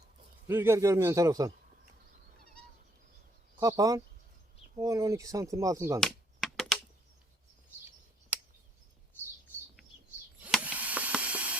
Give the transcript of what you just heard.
Rüzgar görmeyen taraftan. Kapağın 10-12 santim altından.